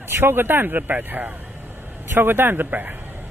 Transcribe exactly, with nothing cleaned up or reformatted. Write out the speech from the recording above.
挑个担子摆摊，挑个担子摆。